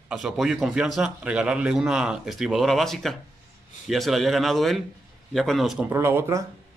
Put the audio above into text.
A su apoyo y confianza, regalarle una estribadora básica, que ya se la había ganado él. Ya cuando nos compró la otra,